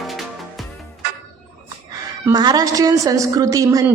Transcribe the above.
महाराष्ट्रीयन संस्कृती म्हणजे.